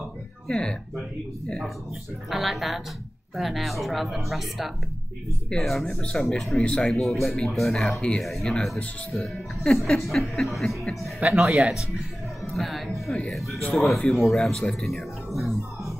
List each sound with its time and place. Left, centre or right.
0.5 s speech: centre
2.2 s speech: centre
6.6 s speech: centre
6.9 s speech: centre